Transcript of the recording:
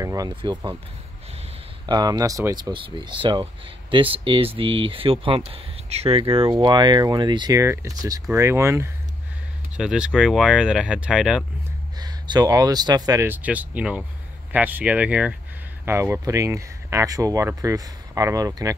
And run the fuel pump. That's the way it's supposed to be. So this is the fuel pump trigger wire, one of these here. It's this gray one. So this gray wire that I had tied up. So all this stuff that is just, you know, patched together here, we're putting actual waterproof automotive connector.